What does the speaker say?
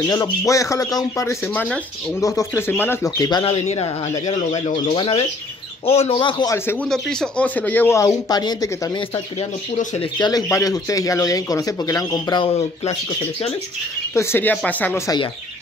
Voy a dejarlo acá un par de semanas, o un 2, 3 semanas. Los que van a venir a larear lo van a ver. O lo bajo al segundo piso o se lo llevo a un pariente que también está criando puros celestiales. Varios de ustedes ya lo deben conocer porque le han comprado clásicos celestiales. Entonces sería pasarlos allá.